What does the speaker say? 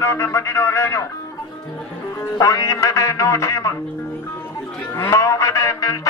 Ɓe mbaɗiɗo réunion o, yimɓe ɓe nootima, mawɓe ɓe.